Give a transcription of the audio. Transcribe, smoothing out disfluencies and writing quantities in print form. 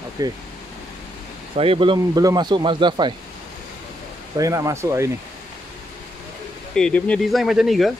Okey. Saya belum masuk Mazda 5. Saya nak masuk hari ni. Dia punya design macam ni ke?